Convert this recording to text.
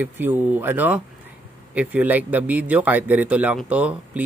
If you like the video, kahit ganito lang to, please.